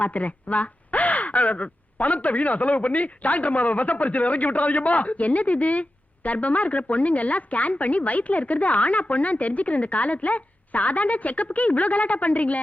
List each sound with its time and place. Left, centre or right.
0.0 s a woman's voice: left